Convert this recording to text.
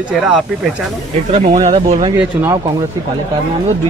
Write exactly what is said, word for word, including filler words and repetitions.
चेहरा आप ही पहचानो। एक तरफ मोहन यादव बोल रहे हैं कि ये चुनाव कांग्रेस की काले कारनामे।